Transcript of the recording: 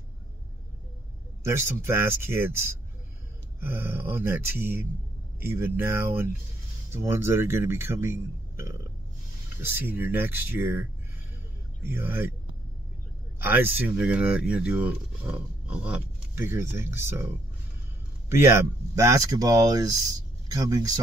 There's some fast kids on that team even now, and the ones that are going to be coming a senior next year, you know, I assume they're going to, you know, do a lot bigger things. So, but yeah, basketball is coming. So.